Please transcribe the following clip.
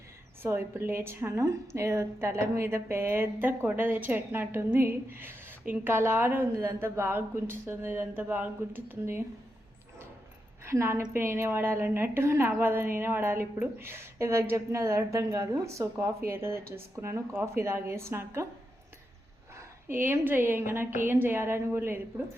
So ఇప్పుడు లేచాను. ఏదో తల మీద పెద్ద కొండ తెచ్చి పెట్టినట్టుంది. ఇంకా అలానే ఉంది. ఇదంతా బాగా గుంజుతుంది, ఇదంతా బాగా గుంజుతుంది. నా నొప్పి నేనే వాడాలన్నట్టు నా బాధ నేనే వాడాలి ఇప్పుడు. ఎవరికి చెప్పినా అది అర్థం కాదు. సో కాఫీ అయితే తెచ్చేసుకున్నాను. కాఫీ తాగేసినాక ఏం చెయ్య, ఇంకా నాకు ఏం చేయాలని కూడా లేదు ఇప్పుడు.